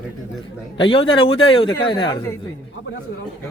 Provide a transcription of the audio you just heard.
देत नाही. येऊ द्या ना, उद्या येऊ द्या, काय नाही अडचण.